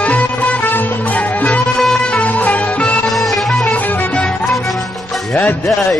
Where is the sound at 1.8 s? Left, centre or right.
Centre.